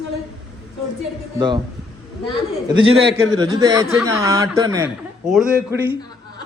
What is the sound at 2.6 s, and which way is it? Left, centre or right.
A man's voice, centre.